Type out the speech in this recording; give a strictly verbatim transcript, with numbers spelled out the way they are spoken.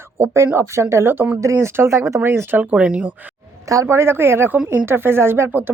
Open অপশানটা এলো, তোমাদের ইনস্টল থাকবে, তোমরা ইনস্টল করে নিও। তারপরে দেখো এরকম ইন্টারফেস আসবে। আর প্রথমে।